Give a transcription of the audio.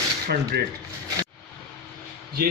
100। ये।